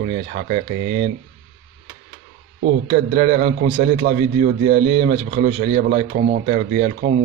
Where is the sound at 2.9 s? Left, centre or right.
Right.